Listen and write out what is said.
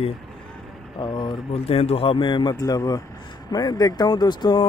और बोलते हैं दोहा में, मतलब मैं देखता हूँ दोस्तों।